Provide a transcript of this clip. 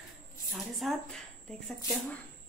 7:30 देख सकते हो।